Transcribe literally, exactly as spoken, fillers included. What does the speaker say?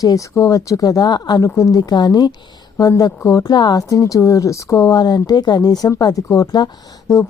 చేసుకోవచ్చు కదా అనుకుంది. కానీ వంద కోట్ల ఆస్తిని చూసుకోవాలంటే కనీసం పది కోట్ల రూపాయలు.